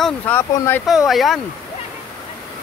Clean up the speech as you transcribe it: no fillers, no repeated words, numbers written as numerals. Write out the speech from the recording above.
Sa hapon na ito, ayan.